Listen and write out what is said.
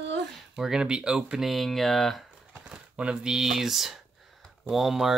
We're going to be opening one of these Walmart.